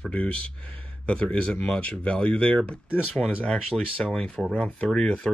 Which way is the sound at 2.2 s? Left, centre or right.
Left.